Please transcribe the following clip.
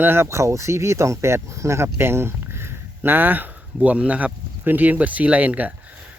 นะครับเขาCP 28นะครับ แปลง นาบวมนะครับ พื้นที่เบิด4ไร่ก็